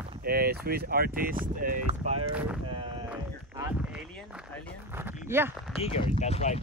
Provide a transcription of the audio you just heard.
Swiss artist inspired alien? Yeah. Giger, that's right.